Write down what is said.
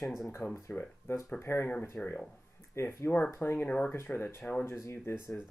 And comb through it, thus preparing your material. If you are playing in an orchestra that challenges you, this is